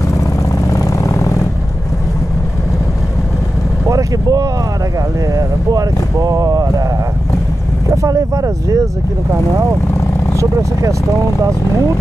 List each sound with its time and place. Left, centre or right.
0.5 s vehicle: left
3.8 s vehicle: right
5.3 s speech: right
7.9 s speech: right